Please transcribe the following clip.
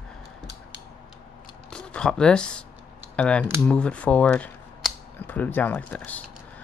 Pop this, and then move it forward and put it down like this.